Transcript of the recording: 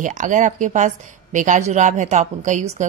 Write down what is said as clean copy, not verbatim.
अगर आपके पास बेकार जुराब है तो आप उनका यूज कर।